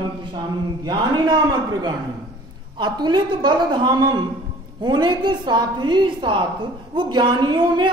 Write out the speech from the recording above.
कृशानुम ज्ञानी नाम अग्रगाणी। अतुलित बलधामम होने के साथ ही साथ वो ज्ञानियों में